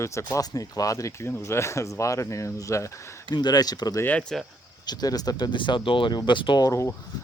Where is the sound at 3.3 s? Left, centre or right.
Left.